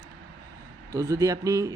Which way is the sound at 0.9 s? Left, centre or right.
Centre.